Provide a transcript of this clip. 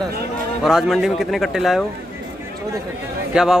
और आज मंडी में कितने कट्टे लाए हो? 14 कट्टे। क्या भाव?